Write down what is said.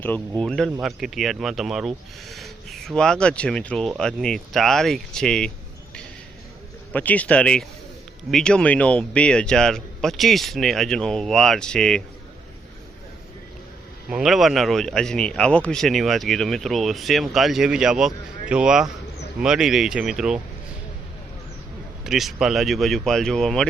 મિત્રો, ગોંડલ માર્કેટ યાર્ડમાં તમારું સ્વાગત છે. મિત્રો, આજની તારીખ છે 25 તારીખ, બીજો મહિનો 2025ને આજનો વાર છે મંગળવારના રોજ. આજની આવક વિશેની વાત કરીએ તો મિત્રો, સેમ કાલ જેવી જ આવક જોવા મળી રહી છે. મિત્રો, 30 પાલ આજુબાજુ પાલ જોવા મળી.